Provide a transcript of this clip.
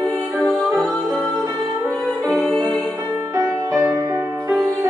昨日の海。